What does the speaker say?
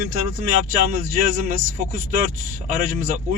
Tanıtımı yapacağımız cihazımız Focus 4 aracımıza.